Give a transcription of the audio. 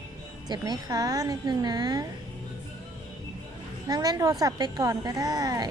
เจ็บไหมคะ นิดนึงนะ นั่งเล่นโทรศัพท์ไปก่อนก็ได้